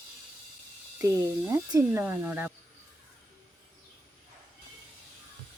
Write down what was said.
തേങ്ങ ചിന്നുവാനോടാ.